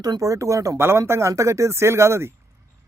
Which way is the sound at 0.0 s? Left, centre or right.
Right.